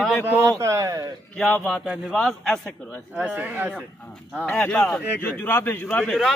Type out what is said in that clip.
देखो क्या बात है नवाज, ऐसे करो, ऐसे ऐसे ऐसे। हाँ। ये जुराबे जुराबे।